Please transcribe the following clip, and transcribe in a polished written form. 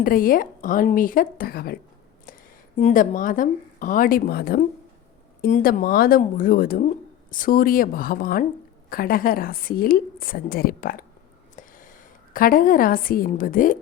இன்றைய ஆன்மீக தகவல். இந்த மாதம் ஆடி மாதம். இந்த மாதம் முழுவதும் சூரிய பகவான் கடக ராசியில் சஞ்சரிப்பார். கடக ராசி என்பது